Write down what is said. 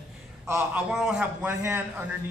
I want to have one hand underneath.